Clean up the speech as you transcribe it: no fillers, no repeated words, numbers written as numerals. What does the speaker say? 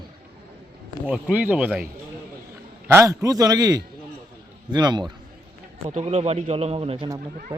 ও টুই তো বোধ হয়, হ্যাঁ, টু তো নাকি 2 নম্বর। কতগুলো বাড়ি জলমগ্ন এখানে আপনাদের প্রায়?